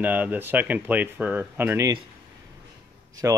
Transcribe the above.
The second plate for underneath. So